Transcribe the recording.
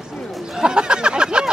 I did.